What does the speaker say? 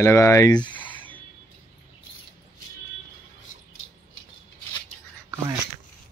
Hello guys, कहाँ है?